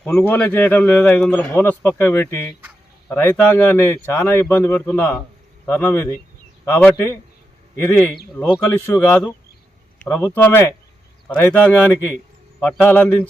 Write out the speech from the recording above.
కొనుగోలు చేయడం లేదు. 500 బోనస్ పక్క పెట్టి రైతాంగాన్ని చాలా ఇబ్బంది పెడుతున్న తరుణం ఇది. కాబట్టి ఇది లోకల్ ఇష్యూ కాదు, ప్రభుత్వమే రైతాంగానికి పట్టాలు అందించి.